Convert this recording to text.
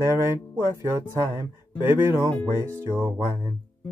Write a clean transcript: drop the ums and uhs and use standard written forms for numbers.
There ain't worth your time, baby, don't waste your wine.